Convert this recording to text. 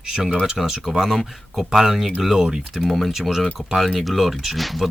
Ściągaweczkę naszykowaną. Kopalnię Glory. W tym momencie możemy kopalnię Glory, czyli w